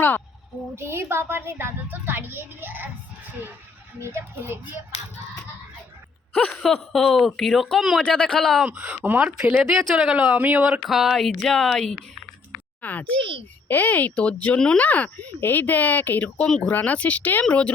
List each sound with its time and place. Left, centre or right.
0.8 s speech: right
4.0 s speech: right
6.3 s speech: centre
8.6 s speech: centre
10.6 s speech: centre
12.8 s speech: left
13.1 s a child's voice: right
13.7 s speech: left
16.5 s speech: centre